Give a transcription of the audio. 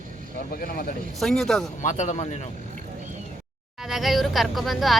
ಅವ್ರ ಬಗ್ಗೆ ಮಾತಾಡಿ. ಸಂಗೀತ ಅದು. ಮಾತಾಡಮ್ಮ ನೀನು. ಆದಾಗ ಇವರು ಕರ್ಕೊಬಂದು.